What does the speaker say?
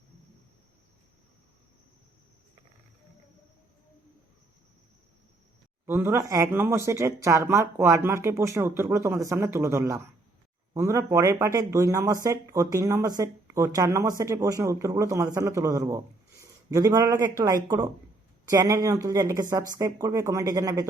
বন্ধুরা, 1 নম্বর সেটের 4 মার্ক ও 8 মার্কের প্রশ্নের উত্তরগুলো তোমাদের সামনে তুলে ধরলাম। বন্ধুরা, পরের পার্টের 2 নম্বর সেট ও 3 নম্বর সেট ও 4 নম্বর সেটের প্রশ্নের উত্তরগুলো তোমাদের সামনে তুলে ধরবো। যদি ভালো লাগে একটা লাইক করো, চ্যানেলে নতুন চ্যানেলকে সাবস্ক্রাইব করবে, কমেন্টে জানাবে।